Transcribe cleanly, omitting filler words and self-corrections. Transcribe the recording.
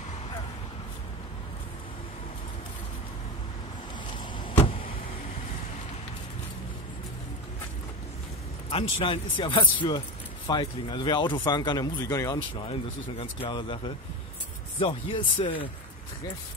Anschnallen ist ja was für Feiglinge. Also wer Auto fahren kann, der muss sich gar nicht anschnallen. Das ist eine ganz klare Sache. So, hier ist Treff.